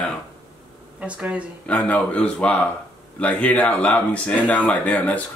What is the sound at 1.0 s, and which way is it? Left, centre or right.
Speech, centre.